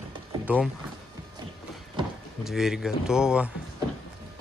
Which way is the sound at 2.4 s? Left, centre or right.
Centre.